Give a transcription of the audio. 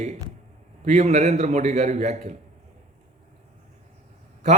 PM Narendra Modi గారి వ్యాఖ్యలు.